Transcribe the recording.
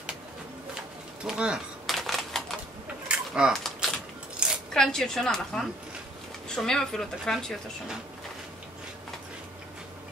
טורח. קראנצ'יות שונה, נכון? שומעים אפילו את הקראנצ'יות השונה.